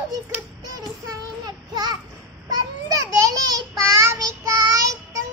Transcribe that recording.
குத்தடி சைனக்க பந்ததெளி பாவை காய்த்தும்.